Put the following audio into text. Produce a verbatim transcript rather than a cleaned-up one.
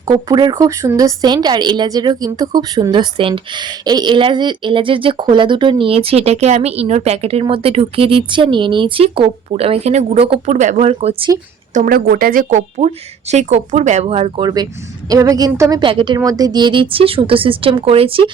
কর্পূরের খুব সুন্দর সেন্ট আর এলাচেরও কিন্তু খুব সুন্দর সেন্ট। এই এলাচের এলাচের যে খোলা দুটো নিয়েছি, এটাকে আমি ইনোর প্যাকেটের মধ্যে ঢুকিয়ে দিচ্ছি আর নিয়ে নিয়েছি কর্পূর। আমি এখানে গুঁড়ো কর্পূর ব্যবহার করছি, তোমরা গোটা যে কর্পূর সেই কর্পূর ব্যবহার করবে। এভাবে কিন্তু আমি প্যাকেটের মধ্যে দিয়ে দিচ্ছি, সুতো সিস্টেম করেছি।